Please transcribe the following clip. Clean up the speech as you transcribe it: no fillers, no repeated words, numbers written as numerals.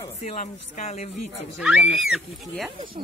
Сила мужська, але в віці вже є в нас такий клієнт.